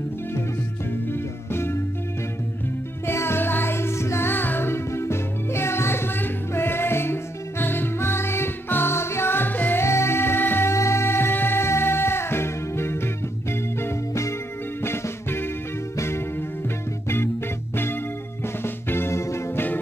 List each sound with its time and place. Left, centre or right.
1.0 s music: left
3.1 s music: left
4.3 s music: left
9.8 s music: left
10.7 s music: left
18.6 s music: left